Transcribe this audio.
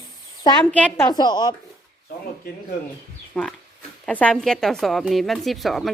3 แก๊สต่อสอบ สองรถเข็นครึ่ง ว่าถ้า 3 แก๊สต่อสอบนี่มัน 10 สอบมัน